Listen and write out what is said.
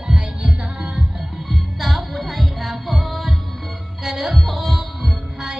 ไทยอีสาน สาวผู้ไทยข้ามคน กะเลิกคงไท